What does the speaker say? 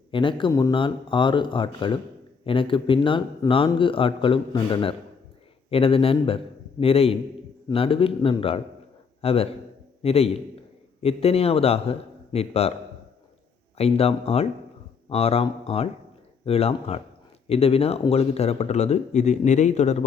எனக்கு முன்னால் 6 ஆட்களும் எனக்கு பின்னால் 4 ஆட்களும் நின்றனர். எனது நண்பர் நிரையின் நடுவில் நின்றால் அவர் நிரையில் எத்தனையாவதாக நிற்பார்? ஐந்தாம் ஆள், ஆறாம் ஆள், ஏழாம் ஆள். இந்த வினா உங்களுக்கு தரப்பட்டுள்ளது. இது நிறை தொடர்பான.